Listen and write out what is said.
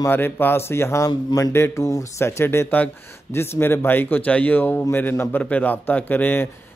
हमारे पास यहाँ Monday to Saturday तक। जिस मेरे भाई को चाहिए हो वो मेरे नंबर पे राब्ता करें।